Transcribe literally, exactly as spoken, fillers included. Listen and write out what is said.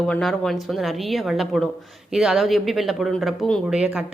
One hour once வந்து நிறைய வெள்ளைப்படும். இது அதாவது எப்படி வெள்ளைப்படுன்றப்போ உங்களுடைய கட்ட.